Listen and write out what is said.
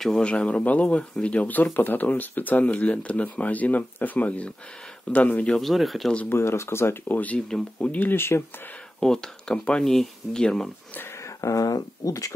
Уважаемые рыболовы, видеообзор подготовлен специально для интернет-магазина F-Magazine. В данном видеообзоре хотелось бы рассказать о зимнем удилище от компании Герман. Удочка